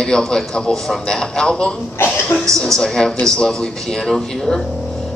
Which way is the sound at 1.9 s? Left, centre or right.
Left.